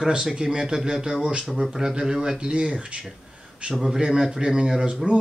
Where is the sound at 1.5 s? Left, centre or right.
Centre; by 2.9 s right.